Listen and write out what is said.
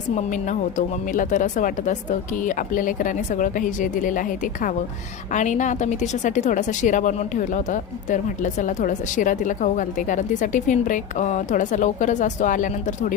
मम्मींना होतो. मम्मीला तर असं वाटत असतं की आपल्या लेकराने सगळं काही जे दिलेलं आहे ते खावं. आणि ना आता मी तिच्यासाठी थोडासा शिरा बनवून ठेवला होता, तर म्हटलं चला थोडासा शिरा तिला खाऊ घालते, कारण तिचा टिफिन ब्रेक थोडासा लवकरच असतो. आल्यानंतर थोडी.